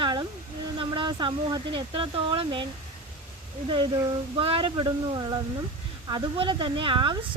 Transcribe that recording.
നമ്മുടെ സമൂഹത്തിന് എത്രത്തോളം ഇത് ഉപകാരപ്പെടുന്നു എന്നുള്ളതെന്നും അതുപോലെ തന്നെ ആവശ്യം.